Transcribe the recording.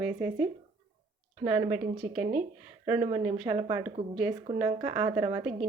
వేసేసి నానబెట్టిన చికెన్ని 2-3 నిమిషాల పాటు కుక్ చేసుకున్నాక ఆ తర్వాత.